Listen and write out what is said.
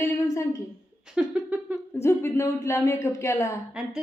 म्हणून सांग की, झोपीतनं उठला, मेकअप केला. आणि.